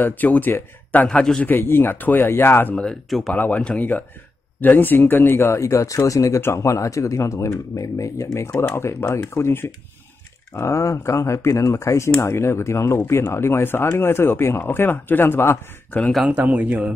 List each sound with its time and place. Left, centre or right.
0.0 s speech: left
1.0 s a man's voice: centre
1.4 s speech: left
2.2 s speech: left
2.7 s a man's voice: centre
3.1 s speech: centre
3.3 s speech: left
6.4 s speech: left
10.5 s speech: left
16.3 s a man's voice: right